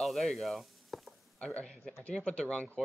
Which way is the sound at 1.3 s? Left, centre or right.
Centre.